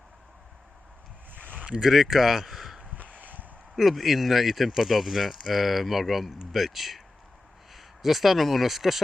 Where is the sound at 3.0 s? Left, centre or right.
Right.